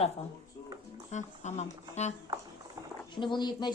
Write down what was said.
Tarafa. Heh, tamam. Heh. Şimdi bunu yıkmaya.